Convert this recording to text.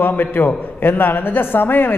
പോകാൻ പറ്റുമോ എന്നാണ്. എന്ന് വെച്ചാൽ സമയമില്ല.